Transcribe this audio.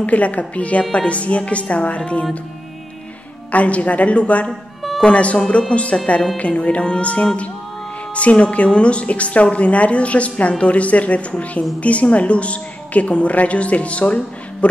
Que la capilla parecía que estaba ardiendo. Al llegar al lugar, con asombro constataron que no era un incendio, sino que unos extraordinarios resplandores de refulgentísima luz que como rayos del sol.